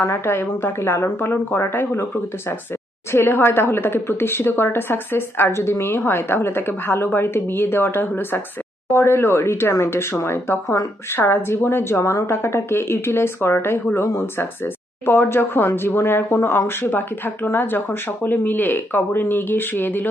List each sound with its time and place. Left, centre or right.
0.0 s speech: left
3.1 s speech: left